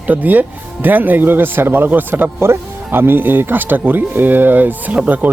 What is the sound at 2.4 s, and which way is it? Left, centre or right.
Speech, right.